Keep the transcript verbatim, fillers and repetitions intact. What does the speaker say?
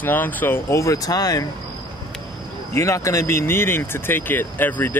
Long, so over time, you're not gonna be needing to take it every day.